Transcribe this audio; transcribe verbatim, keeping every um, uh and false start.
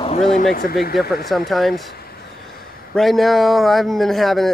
Really makes a big difference sometimes. Right now, I haven't been having